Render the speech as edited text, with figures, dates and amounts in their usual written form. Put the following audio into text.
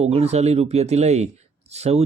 39 રૂપિયાથી લઈ 14.